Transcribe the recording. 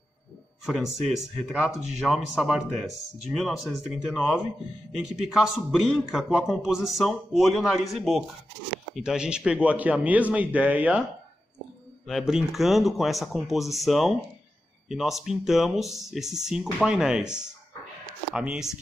Francês, Retrato de Jaume Sabartés, de 1939, em que Picasso brinca com a composição olho, nariz e boca. Então a gente pegou aqui a mesma ideia, né, brincando com essa composição, e nós pintamos esses cinco painéis. À minha